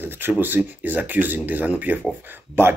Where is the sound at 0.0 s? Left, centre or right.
Right.